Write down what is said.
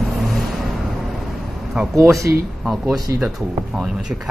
好，郭熙，哦，郭熙的图，哦，你们去看。